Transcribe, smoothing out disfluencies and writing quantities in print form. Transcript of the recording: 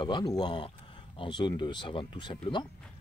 Savane ou en zone de savane tout simplement.